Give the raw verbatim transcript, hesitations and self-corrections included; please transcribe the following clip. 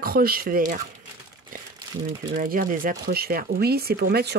Accroche-verre. Tu vas dire des accroches-verres. Oui, c'est pour mettre sur